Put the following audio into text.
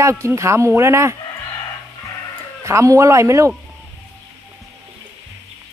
จ้ากินขาหมูแล้วนะ ขาหมูอร่อยไหมลูก?